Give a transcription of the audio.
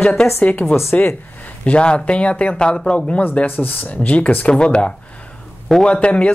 Pode até ser que você já tenha atentado para algumas dessas dicas que eu vou dar, ou até mesmo